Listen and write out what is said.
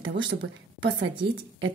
Того, чтобы посадить.